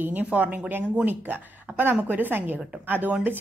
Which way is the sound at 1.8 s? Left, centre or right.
Right.